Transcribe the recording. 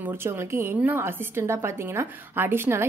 முடிச்சவங்களுக்கு இன்னும் அசிஸ்டண்ட்டாக பார்த்தீங்கன்னா அடிஷ்னலாக.